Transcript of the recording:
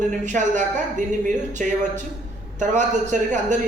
నిమిషాల దాకా దీన్ని మీరు చేయవచ్చు. తర్వాత వచ్చేసరికి అందరూ.